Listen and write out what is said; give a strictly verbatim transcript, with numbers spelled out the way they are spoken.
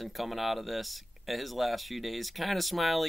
Coming out of this, his last few days, kind of smiley.